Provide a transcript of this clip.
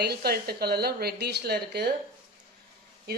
மயில் கழுத்து கலர்ல ரெட்டிஷ்ல இருக்கு. இது.